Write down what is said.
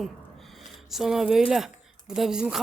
Sonra böyle. Bu da bizim.